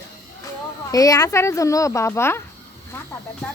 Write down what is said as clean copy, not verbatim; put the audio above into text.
এই আচারের জন্য বাবা।